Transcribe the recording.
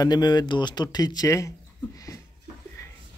में दोस्तों ठीक है।